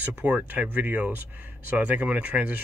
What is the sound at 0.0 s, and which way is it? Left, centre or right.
Speech, right.